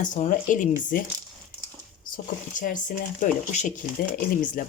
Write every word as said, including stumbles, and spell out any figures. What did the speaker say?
Sonra elimizi sokup içerisine böyle bu şekilde elimizle.